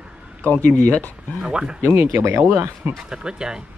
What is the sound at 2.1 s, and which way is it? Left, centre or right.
Speech, right.